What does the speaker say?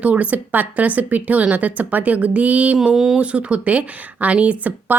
थोडंसं पातळ असं पीठ ठेवलं ना तर चपाती अगदी मऊसूत होते आणि.